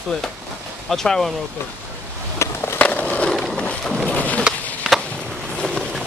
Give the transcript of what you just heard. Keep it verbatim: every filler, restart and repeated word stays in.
Flip. I'll try one real quick.